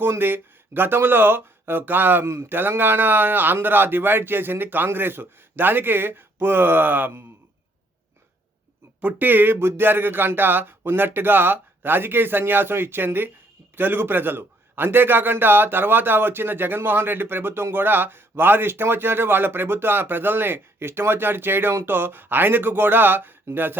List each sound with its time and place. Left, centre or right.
0.0 s a man's voice: right
9.0 s a man's voice: right